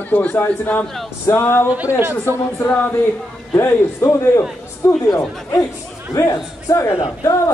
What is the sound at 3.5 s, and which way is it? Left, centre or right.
A man's voice, left.